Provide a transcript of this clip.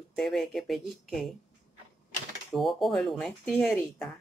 Usted ve que pellizqué. Yo voy a coger una tijerita.